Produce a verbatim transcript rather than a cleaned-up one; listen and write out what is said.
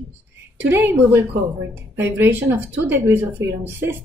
Today we will cover vibration of two degrees of freedom system.